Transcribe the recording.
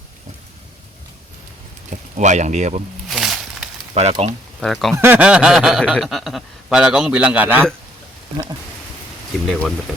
ว่าอย่างดีครับผม ปลากระกอง ปลากระกอง ปลากระกองปีลังกานะ ชิมเลยก่อน.